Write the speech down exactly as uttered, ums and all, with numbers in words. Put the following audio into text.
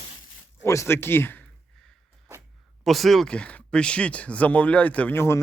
Ось такі посилки. Пишіть, замовляйте, в нього.